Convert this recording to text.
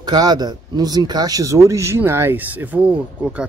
Colocada nos encaixes originais. Eu vou colocar